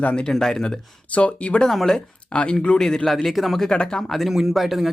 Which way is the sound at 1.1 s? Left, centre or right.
Left.